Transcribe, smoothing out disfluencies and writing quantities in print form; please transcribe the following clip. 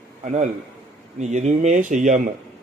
ஆனால் நீ எதுவுமே செய்யாமல்.